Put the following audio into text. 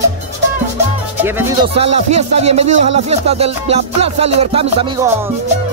Bienvenidos a la fiesta, bienvenidos a la fiesta de la Plaza Libertad, mis amigos.